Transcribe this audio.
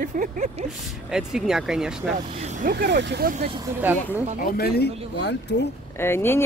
Это фигня, конечно. Так. Ну, короче, вот, значит, нулевые Так, ну. How many? One, two? Не-не.